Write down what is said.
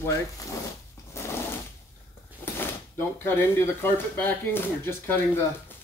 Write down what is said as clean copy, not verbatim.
Way. Don't cut into the carpet backing, you're just cutting the